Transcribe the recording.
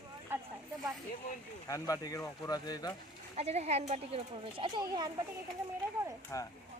আচ্ছা, এটা batik. Hand বাটিকের ওপর আছে এটা। আচ্ছা, এটা হ্যান্ড বাটিকের ওপর রয়েছে। আচ্ছা, এই হ্যান্ড বাটিক এখানকার মেয়েরাই করে? হ্যাঁ।